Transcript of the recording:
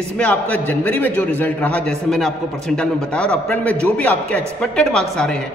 इसमें आपका जनवरी में जो रिजल्ट रहा, जैसे मैंने आपको परसेंटाइल में बताया, और अप्रैल में जो भी आपके एक्सपेक्टेड मार्क्स आ रहे हैं।